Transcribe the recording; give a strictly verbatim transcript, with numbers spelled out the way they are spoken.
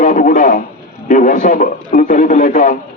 Crop కూడా ఈ వర్షాలు సరిగ్గా లేక.